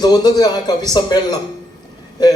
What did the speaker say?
തോന്നുന്നത് ആ കവി സമ്മേളനം.